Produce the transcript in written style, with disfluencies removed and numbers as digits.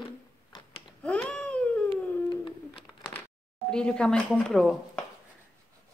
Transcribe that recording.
Brilho que a mãe comprou.